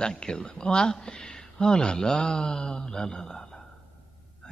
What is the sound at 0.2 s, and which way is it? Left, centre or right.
Speech, centre.